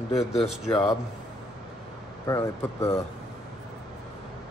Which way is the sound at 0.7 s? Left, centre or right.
Centre.